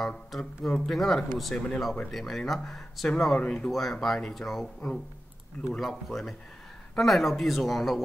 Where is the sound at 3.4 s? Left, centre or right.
Centre.